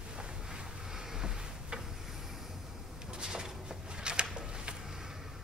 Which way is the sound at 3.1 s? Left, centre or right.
Centre.